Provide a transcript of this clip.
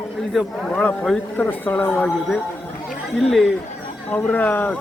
ಇದು ಬಹಳ ಪವಿತ್ರ ಸ್ಥಳವಾಗಿದೆ. ಇಲ್ಲಿ ಅವರ.